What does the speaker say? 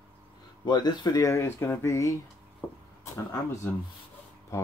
Right, this video is going to be an Amazon.